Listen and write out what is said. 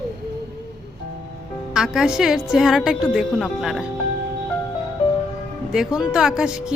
আকাশের চেহারাটা একটু দেখুন আপনারা, দেখুন তো আকাশ কি।